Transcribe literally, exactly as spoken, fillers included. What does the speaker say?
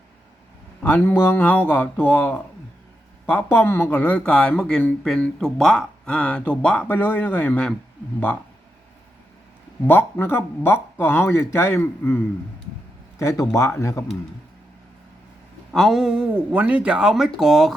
อันเมืองเฮาก็ตัว ปะป้อมมันก็เลยกลายมากินเป็นตัวบะอ่าตัวบะไปเลยนะครับแม่บะ บล็อกนะครับบล็อกก็เฮาจะใจอืม ใจตัวบะนะครับ เอาวันนี้จะเอาไม้ก่อ